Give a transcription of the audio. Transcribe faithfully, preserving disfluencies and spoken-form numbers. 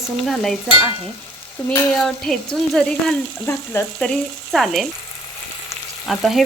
लसूण घालायचं आहे. तुम्ही ठेचून जरी घाल घातलं तरी चालेल. आता हे.